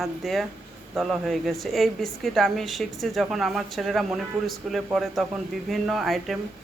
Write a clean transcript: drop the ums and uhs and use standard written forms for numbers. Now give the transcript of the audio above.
হাত দিয়ে দলা হয়ে গেছে। এই বিস্কিট আমি শিখছি যখন আমার ছেলেরা মণিপুর স্কুলে পড়ে, তখন বিভিন্ন আইটেম।